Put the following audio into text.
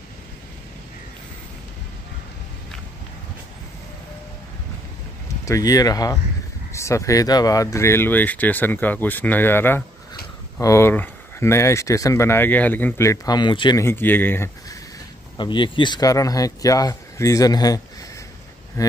तो ये रहा सफ़ेदाबाद रेलवे स्टेशन का कुछ नज़ारा। और नया स्टेशन बनाया गया है लेकिन प्लेटफार्म ऊंचे नहीं किए गए हैं। अब ये किस कारण है, क्या रीज़न है,